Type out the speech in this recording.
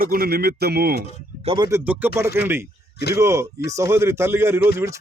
నిమిత్తము. కాబట్టి దుఃఖపడకండి. ఇదిగో ఈ సహోదరి తల్లిగారు ఈరోజు విడిచి.